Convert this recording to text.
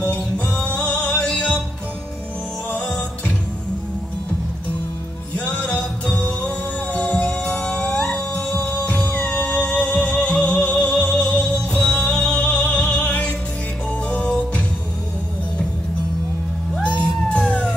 Mai a pūpū atu ia rātou. Vai te ʻoto.